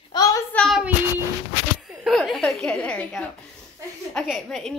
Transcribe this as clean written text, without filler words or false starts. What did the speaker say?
Oh, sorry. Okay, there we go. Okay, but